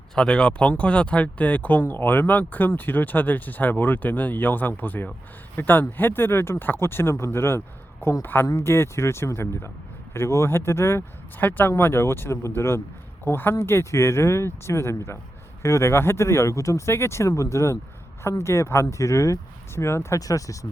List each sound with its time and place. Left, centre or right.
0.1 s speech: centre; by 20.1 s left
20.1 s speech: left